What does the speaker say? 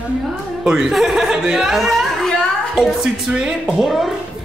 Oei. Nee, en optie 2, horror.